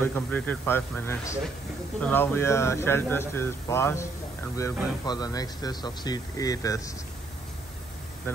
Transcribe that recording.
We completed 5 minutes. So now we are shell test is passed and we are going for the next test of seat A test. The